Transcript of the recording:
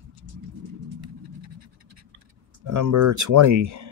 Number 20.